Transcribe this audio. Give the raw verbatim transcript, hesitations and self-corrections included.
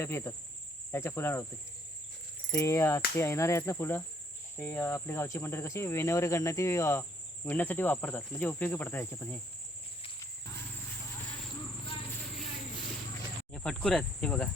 येतात त्याच्या फुलांवरती. ते अ, ते येणारे आहेत ना फुलं, ते अ, आपल्या गावची मंडळी कशी वेण्यावर करणं ते अ, विणण्यासाठी वापरतात, म्हणजे उपयोगी पडतात याचे पण. हे हे फटकूर आहेत, हे बघा.